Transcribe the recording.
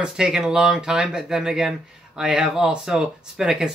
It's taken a long time, but then again, I have also spent a